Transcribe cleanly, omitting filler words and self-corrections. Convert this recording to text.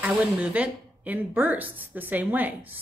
I would move it in bursts the same way.